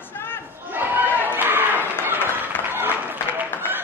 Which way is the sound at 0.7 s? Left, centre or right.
Right.